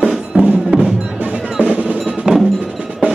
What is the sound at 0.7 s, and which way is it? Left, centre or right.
Music, centre.